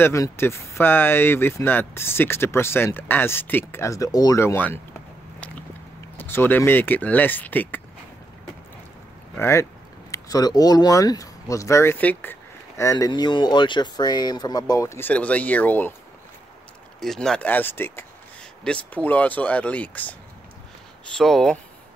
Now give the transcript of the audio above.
75, if not 60% as thick as the older one. So they make it less thick. Right? So the old one was very thick, and the new Ultraframe from about, he said it was a year old, is not as thick. This pool also had leaks. So